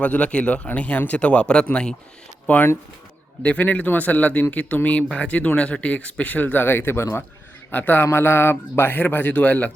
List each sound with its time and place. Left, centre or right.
0.0 s a man's voice: left
7.7 s speech: left
8.0 s speech: left